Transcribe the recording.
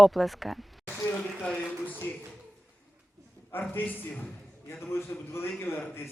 Оплески. Щиро вітаю усіх артистів. Я думаю, що будуть великими артистами.